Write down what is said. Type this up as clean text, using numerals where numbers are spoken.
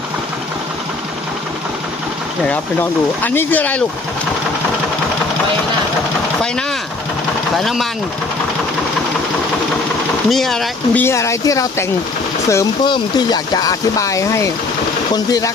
เนี่ยครับพี่น้องดู อันนี้คืออะไรลูก ไฟหน้า ไฟหน้า สายน้ำมัน มีอะไรที่เราแต่งเสริมเพิ่มที่อยากจะอธิบายให้คนที่รัก